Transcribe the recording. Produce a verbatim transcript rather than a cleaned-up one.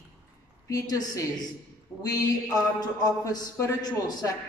Peter says we are to offer spiritual sacrifices.